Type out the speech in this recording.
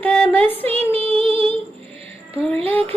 Tapaswini. പുളക.